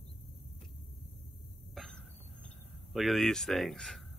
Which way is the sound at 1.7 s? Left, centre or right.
Centre.